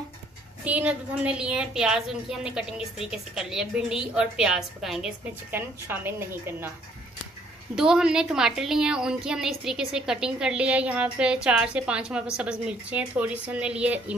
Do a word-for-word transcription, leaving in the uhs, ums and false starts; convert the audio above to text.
तीन अदद हमने लिए हैं प्याज, उनकी हमने कटिंग इस तरीके से कर लिया। भिंडी और प्याज पकाएंगे, इसमें चिकन शामिल नहीं करना। दो हमने टमाटर लिए हैं, उनकी हमने इस तरीके से कटिंग कर लिया है। यहाँ पे चार से पाँच हमारे पास सब्ज़ मिर्चें हैं, थोड़ी सी हमने लिए।